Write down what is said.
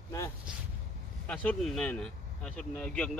Anai. Hla sŭn anai anai. Hla sŭn anai giŏng.